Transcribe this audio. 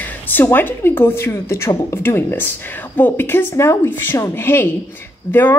So why did we go through the trouble of doing this? Well, because now we've shown, hey, there